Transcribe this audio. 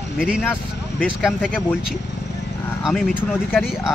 মেরিনাস base camp থেকে বলছি। আমি মিঠুন অধিকারী।